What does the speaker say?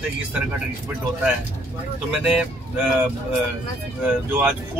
कि इस तरह का ट्रीटमेंट होता है। तो मैंने जो आज।